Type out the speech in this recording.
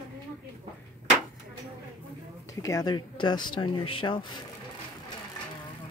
To gather dust on your shelf.